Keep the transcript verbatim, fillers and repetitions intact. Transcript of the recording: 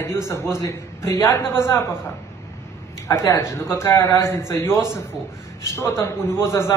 Находился возле приятного запаха. Опять же, ну какая разница Йосифу, что там у него за запах?